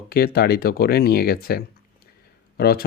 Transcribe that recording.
তাড়িত করে নিয়ে গেছে। রচনা।